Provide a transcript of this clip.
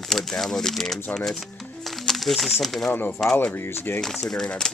Put downloaded games on it. This is something I don't know if I'll ever use again, considering I